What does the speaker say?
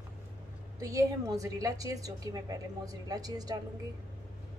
तो ये है मोज़रेला चीज़, जो कि मैं पहले मोज़रेला चीज़ डालूँगी।